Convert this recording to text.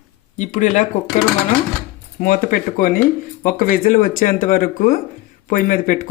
ఇప్పుడు ఇలా కుక్కర్ మనం మూత పెట్టుకొని ఒక విజిల్ వచ్చేంత వరకు పొయ్యి మీద పెట్టుకో.